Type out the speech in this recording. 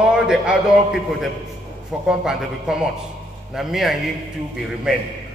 All the adult people dem for compound dem be comot. Na me and yi two be remain.